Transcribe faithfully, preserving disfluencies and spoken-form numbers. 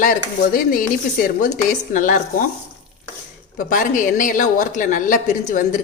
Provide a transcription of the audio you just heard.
நல்லா இருக்கும்போது இந்த இனிப்பு சேரும்போது டேஸ்ட் நல்லாயிருக்கும். இப்போ பாருங்கள், எண்ணெயெல்லாம் ஓரத்தில் நல்லா பிரிஞ்சு வந்துருக்கு.